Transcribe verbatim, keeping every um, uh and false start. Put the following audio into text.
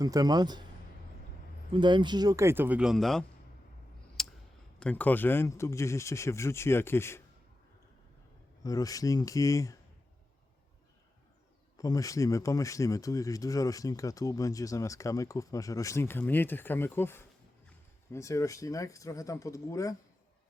Ten temat. Wydaje mi się, że ok to wygląda. Ten korzeń. Tu gdzieś jeszcze się wrzuci jakieś roślinki. Pomyślimy, pomyślimy. Tu jakaś duża roślinka, tu będzie zamiast kamyków. Może roślinka mniej tych kamyków. Więcej roślinek, trochę tam pod górę.